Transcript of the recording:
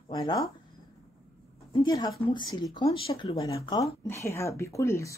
Voilà، نديرها في moule silicone شكل ورقة، نحيها بكل.